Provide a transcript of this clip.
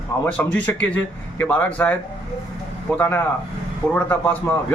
અમે સમજી શકીએ છીએ કે બારડ સાહેબ પોતાના પુરવઠા તપાસમાં.